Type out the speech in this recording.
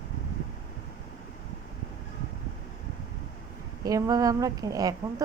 এরমভাবে আমরা এখন তো।